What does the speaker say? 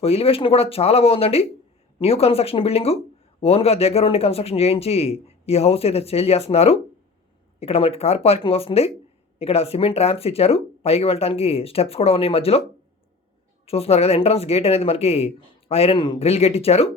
So elevation కూడా చాలా బాగుందండి. New construction building, ఓన్గా దగ్గరుండి కన్స్ట్రక్షన్ చేయించి ఈ హౌస్ అయితే సేల్ చేస్తున్నారు. ఇక్కడ మనకి కార్ పార్కింగ్ వస్తుంది. ఇక్కడ సిమెంట్ ర్యాంప్స్ ఇచ్చారు. పైకి వెళ్ళటానికి స్టెప్స్ కూడా ఉన్నాయి మధ్యలో. చూస్తున్నారు కదా, ఎంట్రన్స్ గేట్ అనేది మనకి iron grill gate ఇచ్చారు.